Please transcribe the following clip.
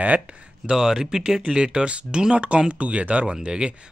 The repeated letters do not come together भनिदियो कि।